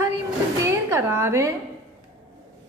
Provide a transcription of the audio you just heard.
अरे मुझे देर करा रहे हैं।